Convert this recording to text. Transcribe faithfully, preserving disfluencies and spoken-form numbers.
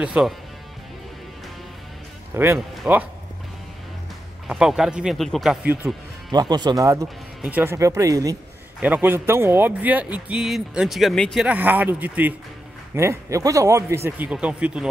Olha só. Tá vendo? Ó. Rapaz, o cara que inventou de colocar filtro no ar-condicionado, tem que tirar o chapéu pra ele, hein? Era uma coisa tão óbvia e que antigamente era raro de ter, né? É uma coisa óbvia isso aqui, colocar um filtro no